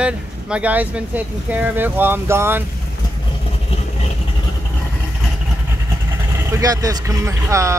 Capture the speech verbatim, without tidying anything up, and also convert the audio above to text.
My guy's been taking care of it while I'm gone. We got this uh,